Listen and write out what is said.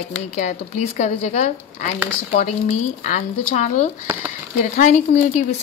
नहीं किया है तो प्लीज़ कर दीजिएगा, and you supporting me and the channel. We are a tiny community. We